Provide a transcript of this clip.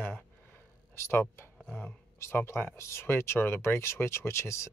stop switch or the brake switch, which is